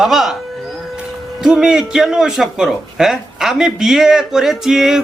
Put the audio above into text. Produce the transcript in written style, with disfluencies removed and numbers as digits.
বাবা, তুমি কেন ওইসব করো? হ্যাঁ, আমি বিয়ে করেছি।